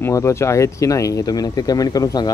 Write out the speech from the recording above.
महत्त्वाचे आहेत की नाही हे तुम्ही नक्की कमेंट करून सांगा.